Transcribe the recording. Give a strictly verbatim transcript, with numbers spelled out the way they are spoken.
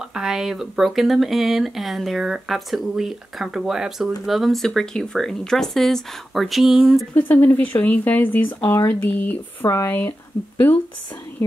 I've broken them in and they're absolutely comfortable. I absolutely love them. Super cute for any dresses or jeans. Boots I'm going to be showing you guys, these are the Frye boots. Here.